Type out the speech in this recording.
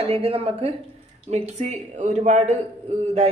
അല്ലെങ്കിൽ നമുക്ക് മിക്സി ഒരുപാട് ഇതായി.